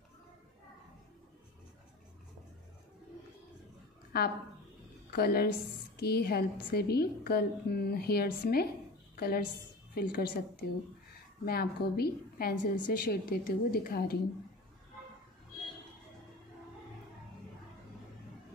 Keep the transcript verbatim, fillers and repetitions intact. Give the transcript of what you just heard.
आप कलर्स की हेल्प से भी कल हेयर्स में कलर्स फिल कर सकते हो। मैं आपको भी पेंसिल से शेड देते हुए दिखा रही हूँ।